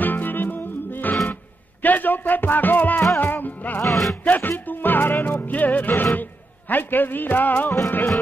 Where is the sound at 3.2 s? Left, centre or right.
Left.